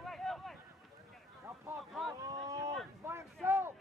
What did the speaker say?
Now pop, pop. He's by himself.